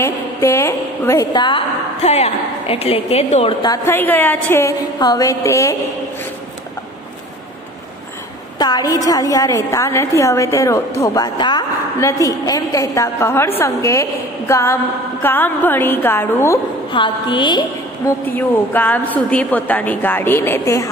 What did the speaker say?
તે વહેતા થયા, એટલે કે દોડતા થઈ ગયા છે. હવે તે તાળી ઝાલ્યા રહેતા નથી, હવે તે થોભાતા નથી. એમ કહેતા કહળસંગે ગામ ભણી ગાડું હાંકી મૂક્યું. ગામ સુધી પોતાની ગાડીને તે.